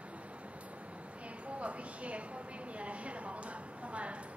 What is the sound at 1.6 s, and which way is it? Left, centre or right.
Speech, right.